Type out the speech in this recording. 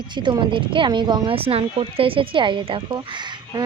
তোমাদেরকে আমি গঙ্গা স্নান করতে এসেছি। আর এই দেখো।